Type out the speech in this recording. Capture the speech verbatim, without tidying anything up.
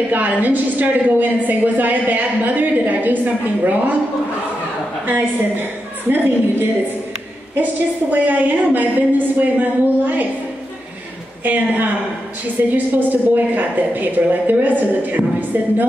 God. And then she started to go in and say, was I a bad mother? Did I do something wrong? And I said, it's nothing you did. It's, it's just the way I am. I've been this way my whole life. And um, she said, you're supposed to boycott that paper like the rest of the town. I said, no.